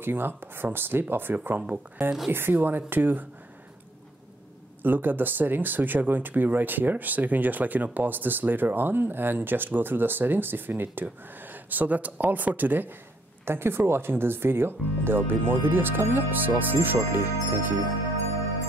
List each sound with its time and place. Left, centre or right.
0.0 s speech: right
4.8 s speech: right
13.5 s speech: right